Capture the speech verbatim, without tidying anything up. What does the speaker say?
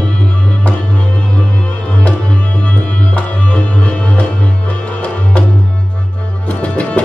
(no speech)